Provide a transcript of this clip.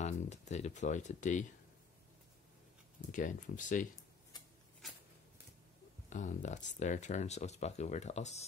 And they deploy to D and gain from C. And that's their turn, so it's back over to us.